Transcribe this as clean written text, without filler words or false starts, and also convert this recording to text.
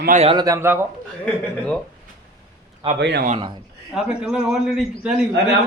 અમારી હાલત એમ રાખો જો, આ ભાઈને વાના છે. આપણે કલર ઓલરેડી પહેલી.